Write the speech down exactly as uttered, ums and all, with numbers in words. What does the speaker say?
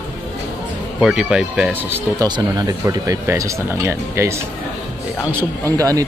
forty-five pesos. two thousand one hundred forty-five pesos na lang yan, guys. Eh, ang sub ang gaan.